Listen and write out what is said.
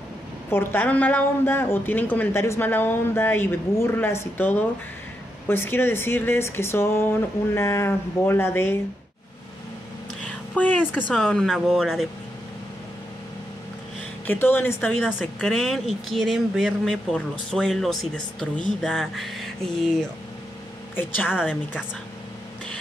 Portaron mala onda o tienen comentarios mala onda y burlas y todo, pues quiero decirles que son una bola de... Pues que son una bola de... Que todo en esta vida se creen y quieren verme por los suelos y destruida y echada de mi casa.